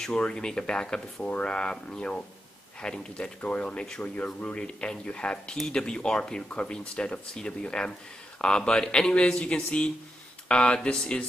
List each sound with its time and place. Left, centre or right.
0.0 s speech: centre